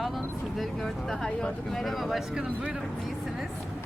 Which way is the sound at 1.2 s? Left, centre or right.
Centre.